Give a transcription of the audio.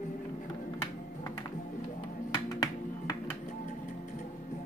(no speech)